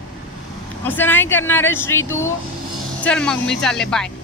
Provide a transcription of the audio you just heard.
असं नाही करणार श्री तू. चल मग मी चालले, बाय.